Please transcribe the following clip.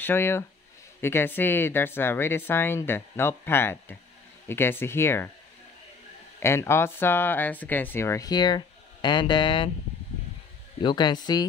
Show you. You can see there's a redesigned notepad. You can see here. And also, as you can see right here, and then you can see.